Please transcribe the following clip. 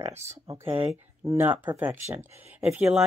Okay, not perfection. If you like